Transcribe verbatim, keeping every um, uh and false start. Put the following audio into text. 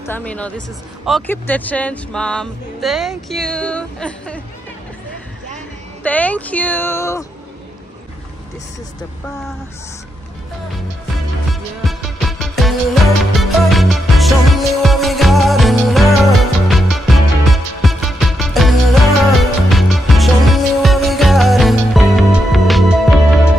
Terminal. This is, oh, keep the change, Mom. Thank you. Thank you. This is the bus. Yeah. In love, show me what we got in love. In love, show me what we got in.